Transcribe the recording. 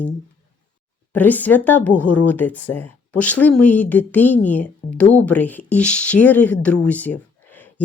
Пресвята Богородице, пошли моїй дитині добрих і щирих друзів.